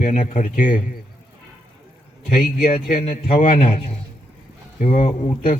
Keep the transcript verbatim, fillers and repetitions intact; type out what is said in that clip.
રૂપિયાના ખર્ચે થઈ ગયા છે અને થવાના છે, એવા ઉત્તર.